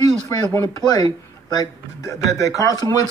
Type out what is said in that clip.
Eagles fans want to play like that Carson Wentz.